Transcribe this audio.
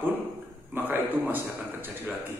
Pun, maka itu masih akan terjadi lagi.